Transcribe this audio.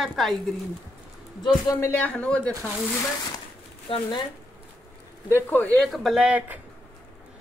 काई ग्रीन। जो जो मिले है ना वो दिखाऊंगी मैं तुमने। देखो एक ब्लैक।